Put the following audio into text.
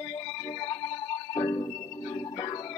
(no speech)